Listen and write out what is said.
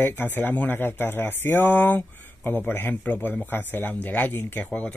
Cancelamos una carta de reacción, como por ejemplo podemos cancelar un Delajin que juega otro.